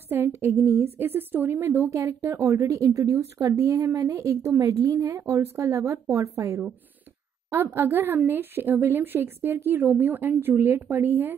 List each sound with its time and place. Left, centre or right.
0.1 s a sound: right
0.6 s a woman's voice: right
0.9 s a woman's voice: right
2.0 s a woman's voice: right
4.6 s a woman's voice: right
7.5 s a woman's voice: right